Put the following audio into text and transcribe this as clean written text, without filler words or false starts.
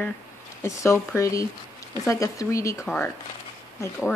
It's so pretty. It's like a 3D card, like, or